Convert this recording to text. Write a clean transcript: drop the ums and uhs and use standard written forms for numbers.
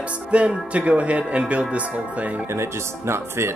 Than to go ahead and build this whole thing and it just not fit.